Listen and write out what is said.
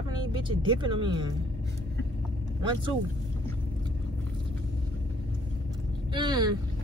These bitches dipping them in. 1, 2.